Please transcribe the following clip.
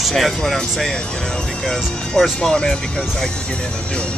That's what I'm saying, you know, because, or a smaller man because I can get in and do it.